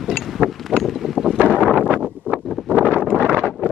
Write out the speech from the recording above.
(no speech)